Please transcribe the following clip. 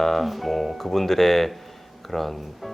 뭐 그분들의 그런